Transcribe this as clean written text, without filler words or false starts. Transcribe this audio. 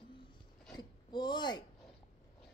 Good boy.